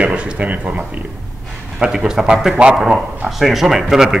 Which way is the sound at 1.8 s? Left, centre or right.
Centre.